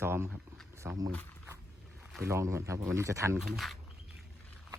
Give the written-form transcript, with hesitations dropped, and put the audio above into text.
ซ้อมครับ ซ้อมมือ ไปลองดูก่อนครับว่าวันนี้จะทันเขาไหม